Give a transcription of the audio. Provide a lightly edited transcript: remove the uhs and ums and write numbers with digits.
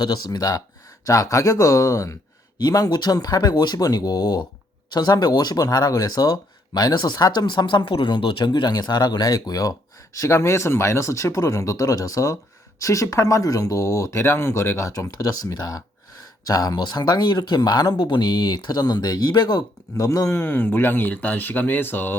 터졌습니다. 자, 가격은 29,850원이고 1,350원 하락을 해서 마이너스 4.33% 정도 정규장에서 하락을 하였고요. 시간 외에서는 마이너스 7% 정도 떨어져서 78만 주 정도 대량 거래가 좀 터졌습니다. 자, 뭐 상당히 이렇게 많은 부분이 터졌는데 200억 넘는 물량이 일단 시간 외에서